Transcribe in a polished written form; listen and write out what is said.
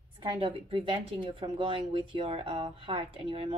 It's kind of preventing you from going with your heart and your emotions.